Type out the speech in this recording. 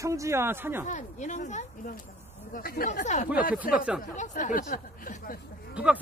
평지야, 산이야? 산, 인왕산? 북악산. 그 옆에 북악산. 그렇지. 북악산.